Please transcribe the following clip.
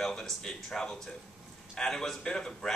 Velvet Escape travel tip. And it was a bit of a brand.